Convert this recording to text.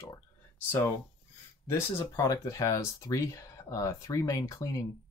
So this is a product that has three main cleaning